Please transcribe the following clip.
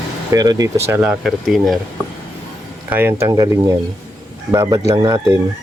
Pero dito sa lacquer thinner, kayang tanggalin yan. Babad lang natin.